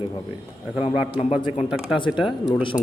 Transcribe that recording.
এভাবে। এখন আমরা 8 নাম্বার যে কন্ট্যাক্টটা আছে এটা লোডের।